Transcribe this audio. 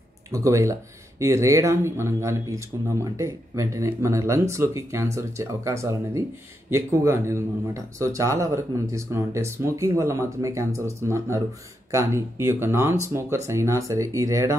ఒకవేళ ఈ రేడాన్ని మనం కానీ పీల్చుకున్నాము అంటే వెంటనే మన లంగ్స్లోకి క్యాన్సర్ వచ్చే అవకాశాలు అనేది ఎక్కువగా అనేది అనమాట. సో చాలా వరకు మనం తీసుకున్నామంటే స్మోకింగ్ వల్ల మాత్రమే క్యాన్సర్ వస్తుంది అంటున్నారు. కానీ ఈ యొక్క నాన్ స్మోకర్స్ అయినా సరే ఈ రేడాన్